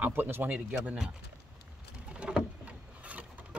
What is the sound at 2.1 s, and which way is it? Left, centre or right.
Pigeon, centre.